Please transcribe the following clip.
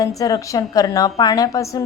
त्यांचं रक्षण करणं, पाण्यापासून.